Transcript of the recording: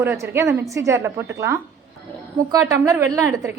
ஊற வச்சுருக்கேன். அந்த மிக்சி ஜாரில் போட்டுக்கலாம். 3/4 டம்ளர் வெல்லம் எடுத்திருக்கேன்.